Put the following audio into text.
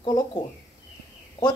Colocou.